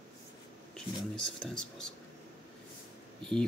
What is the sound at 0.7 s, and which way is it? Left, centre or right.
Speech, centre.